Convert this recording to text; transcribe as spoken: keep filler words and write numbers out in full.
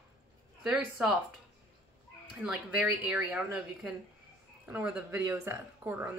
Very soft and like very airy. I don't know if you can, I don't know where the video is at, quarter on.